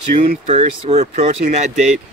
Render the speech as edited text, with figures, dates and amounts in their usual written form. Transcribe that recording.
June 1st, we're approaching that date.